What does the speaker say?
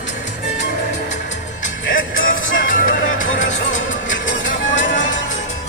Qué cosa fuera, corazón, qué cosa fuera.